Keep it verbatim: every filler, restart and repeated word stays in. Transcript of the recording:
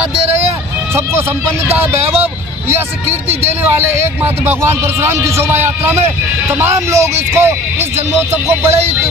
दे रहे हैं। सबको संपन्नता, वैभव, यश, कीर्ति देने वाले एकमात्र भगवान परशुराम की शोभा यात्रा में तमाम लोग इसको, इस जन्मोत्सव को बड़े ही।